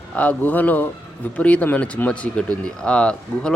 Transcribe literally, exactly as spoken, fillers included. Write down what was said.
ఆ గుహలో విపరీతమైన చిమ్మ చీకటి ఉంది. ఆ గుహలో.